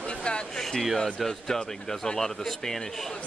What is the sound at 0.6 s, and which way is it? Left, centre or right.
Speech, centre.